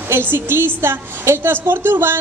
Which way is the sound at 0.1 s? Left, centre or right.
Right.